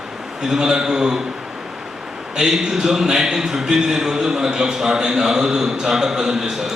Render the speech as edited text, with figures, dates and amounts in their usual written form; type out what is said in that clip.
ఇది మనకు 8th June 1953 రోజు మన క్లబ్ స్టార్ట్ అయింది. ఆ రోజు చార్టర్ ప్రజెంట్ చేశారు.